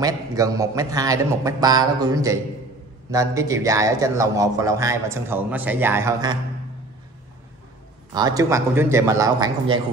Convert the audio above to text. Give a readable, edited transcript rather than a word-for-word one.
Gần 1m2 đến 1m3 đó cô chú anh chị. Nên cái chiều dài ở trên lầu 1 và lầu 2 và sân thượng nó sẽ dài hơn ha. Ở trước mặt cô chú anh chị mình là ở khoảng không gian khu.